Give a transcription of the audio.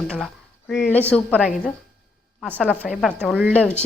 ಉಂಟಲ್ಲ, ಒಳ್ಳೆ ಸೂಪರಾಗಿದ್ದು ಮಸಾಲ ಫ್ರೈ ಬರುತ್ತೆ, ಒಳ್ಳೆ ರುಚಿ.